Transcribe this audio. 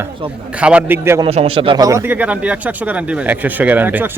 সব না। খাবার দিক দিয়ে কোনো সমস্যা তার হবে না? খাবার দিকে গ্যারান্টি, 100 100 গ্যারান্টি ভাই। 100 100 গ্যারান্টি। 100।